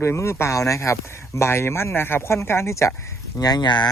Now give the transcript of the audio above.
ด้วยมือเปล่านะครับ ใบมันนะครับค่อนข้างที่จะหยา